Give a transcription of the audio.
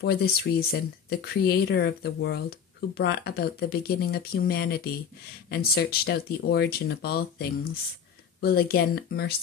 For this reason, the Creator of the world, who brought about the beginning of humanity and searched out the origin of all things, will again.